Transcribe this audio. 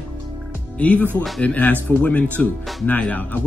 And as for women too, night owl.